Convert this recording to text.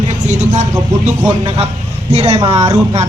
FC ทุกท่านขอบคุณทุกคนนะครับ ที่ได้มาร่วมงาน